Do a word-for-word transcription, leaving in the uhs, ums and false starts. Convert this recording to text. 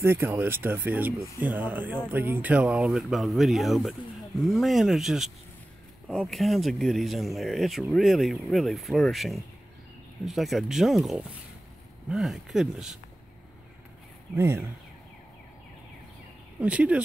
Thick all this stuff is, but you know, I don't think you can tell all of it by the video, but man, there's just all kinds of goodies in there. It's really, really flourishing. It's like a jungle. My goodness. Man. And she just